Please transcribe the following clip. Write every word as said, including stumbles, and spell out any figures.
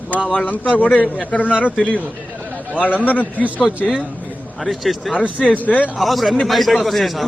వాళ్ళంతా కూడా ఎక్కడున్నారో తెలియదు. వాళ్ళందరిని తీసుకొచ్చి అరెస్ట్ చేస్తే అరెస్ట్ చేస్తే అప్పుడు అన్ని బయటకు వస్తాయి.